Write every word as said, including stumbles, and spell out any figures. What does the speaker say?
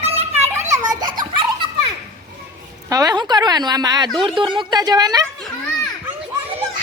હવે શું કરવાનું? આમ આ દૂર દૂર મૂકતા જવાના.